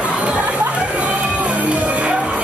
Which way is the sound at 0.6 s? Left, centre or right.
Right.